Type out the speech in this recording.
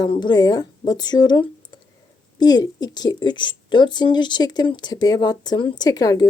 Buraya batıyorum. 1 2 3 4 zincir çektim. Tepeye battım. Tekrar